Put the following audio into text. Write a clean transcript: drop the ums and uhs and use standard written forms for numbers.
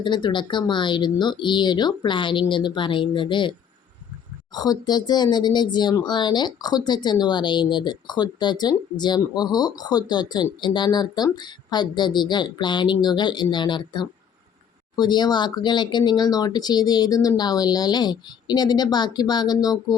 തുടക്കമായിരുന്നു ഈ ഒരു പ്ലാനിങ് എന്ന് പറയുന്നത്. ഖുത്തത്ത് എന്നതിന്റെ ജം ആണ് ഖുത്തത്ത് എന്ന് പറയുന്നത്. ഖുത്തത്തുൻ ജംഉഹു ഖുത്തത്തുൻ. എന്താണ് അർത്ഥം? പദ്ധതികൾ, പ്ലാനിങ്ങുകൾ എന്നാണ് അർത്ഥം. പുതിയ വാക്കുകളൊക്കെ നിങ്ങൾ നോട്ട് ചെയ്ത് എഴുതുന്നുണ്ടാവുമല്ലോ അല്ലേ? ഇനി അതിന്റെ ബാക്കി ഭാഗം നോക്കൂ.